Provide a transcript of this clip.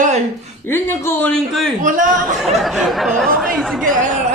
Yun yung kukunin ko eh. Wala. Okay, sige.